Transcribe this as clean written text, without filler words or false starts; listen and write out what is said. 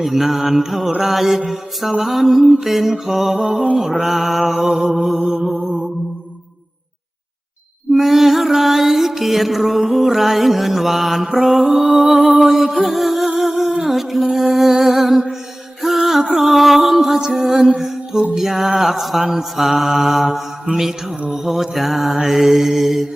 นานเท่าไร สวรรค์เป็นของเรา แม้ไรเกียรติรู้ไรเงินหวานโปรยเพลิดเพลิน ถ้าพร้อมเผชิญทุกยากฟันฝ่ามิท้อใจ